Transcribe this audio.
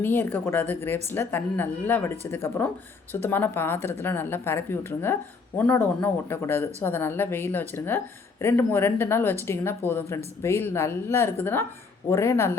தண்ணியே இருக்கக்கூடாது கிரேப்ஸில். தண்ணி நல்லா வடித்ததுக்கப்புறம் சுத்தமான பாத்திரத்தில் நல்லா பரப்பி விட்ருங்க. ஒன்றோட ஒன்றா ஒட்டக்கூடாது. ஸோ அதை நல்லா வெயிலில் வச்சுருங்க. 2 நாள் வச்சிட்டிங்கன்னா போதும் ஃப்ரெண்ட்ஸ். வெயில் நல்லா இருக்குதுன்னா ஒரே நாளில்.